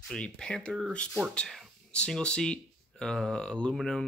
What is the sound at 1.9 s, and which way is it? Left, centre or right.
Speech, left.